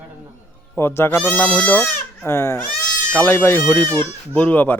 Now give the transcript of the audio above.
ও জায়গাটার নাম হলো কালাইবাড়ি হরিপুর বড়ুয়াপাড়া।